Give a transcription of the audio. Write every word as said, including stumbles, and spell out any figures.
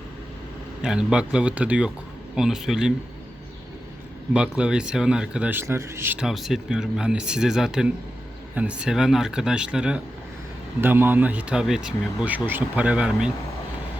Yani baklava tadı yok. Onu söyleyeyim. Baklavayı seven arkadaşlar hiç tavsiye etmiyorum. Hani size zaten yani seven arkadaşlara damağına hitap etmiyor. Boş boşuna para vermeyin.